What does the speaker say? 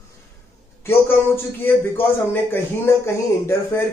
क्यों कम हो चुकी है? Because हमने कहीं ना कहीं इंटरफेयर।